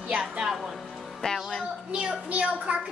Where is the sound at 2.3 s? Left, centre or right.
Right.